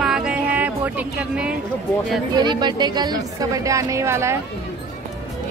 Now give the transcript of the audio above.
आ गए हैं बोटिंग करने। ये रही बर्थडे गर्ल जिसका बर्थडे आने ही वाला है।